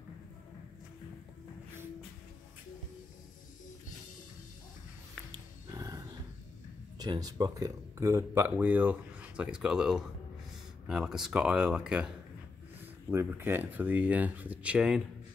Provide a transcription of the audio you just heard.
Chain sprocket, good. Back wheel, it's like it's got a little, like a Scottoiler, like a lubricating for the chain.